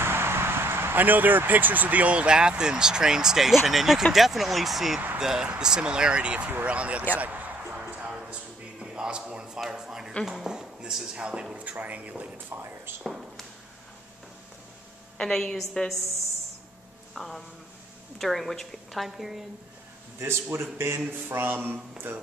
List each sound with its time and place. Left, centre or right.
0.0 s a sound: right
1.0 s speech: right
7.7 s music: right
8.8 s a sound: centre
11.1 s speech: centre
13.0 s a sound: centre
15.1 s a woman's voice: centre
17.1 s speech: centre
19.0 s speech: centre
20.7 s a man's voice: right
21.3 s speech: right